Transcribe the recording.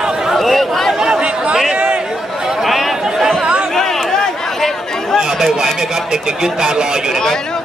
6 7 8 9 10 ไม่ไหวไหมครับเด็กๆยืนตาลอยอยู่นะครับ